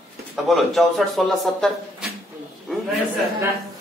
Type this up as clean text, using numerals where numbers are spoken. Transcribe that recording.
तो बोलो 64 16 70। नहीं सर।